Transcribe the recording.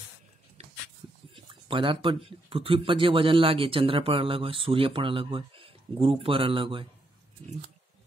પદાર્થ પર, પૃથ્વી પર જે વજન લાગે, ચંદ્ર પર અલગ હોય, સૂર્ય પર અલગ હોય, ગુરુ પર અલગ હોય.